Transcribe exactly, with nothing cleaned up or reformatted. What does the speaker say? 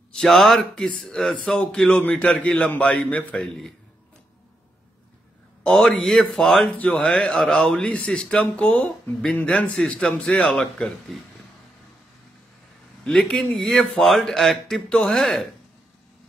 चार सौ किलोमीटर की लंबाई में फैली है। और ये फॉल्ट जो है अरावली सिस्टम को विंध्यन सिस्टम से अलग करती है। लेकिन ये फॉल्ट एक्टिव तो है।